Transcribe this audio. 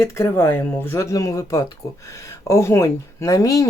Відкриваємо в жодному випадку. Огонь на мінімум.